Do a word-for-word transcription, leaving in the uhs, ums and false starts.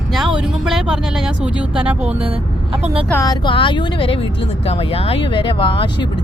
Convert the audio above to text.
ഞാൻ ഒരുങ്ങുമ്പോഴേ പറഞ്ഞല്ല ഞാൻ സൂചി കുത്താനാ പോകുന്നത്. അപ്പൊ നിങ്ങൾക്ക് ആർക്കും ആയുവിന് വരെ വീട്ടിൽ നിൽക്കാൻ വയ്യ. ആയു വരെ വാശി പിടിച്ച്.